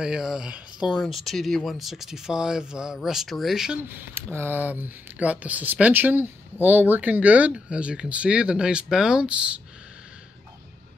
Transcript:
Thorens TD165 restoration. Got the suspension all working good. As you can see, the nice bounce.